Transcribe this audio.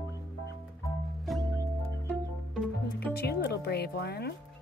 Look at you, little brave one.